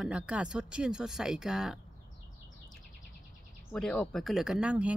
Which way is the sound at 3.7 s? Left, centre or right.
Centre.